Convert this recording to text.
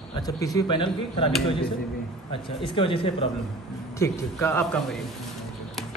अच्छा, PCB panel की खराबी की वजह से। अच्छा, इसके वजह से प्रॉब्लम है। ठीक ठीक, का आप काम करिए।